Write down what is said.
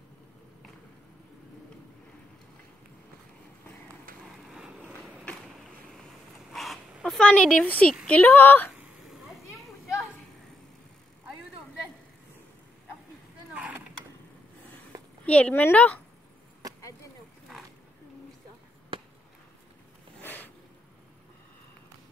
Vad fan är det för cykel du har? Nej, det är morsans. Jag gjorde om den. Jag fick den av. Hjälmen då? Nej, den är också morsan.